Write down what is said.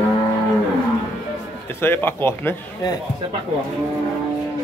Isso aí é pra corte, né? É, isso é pra corte.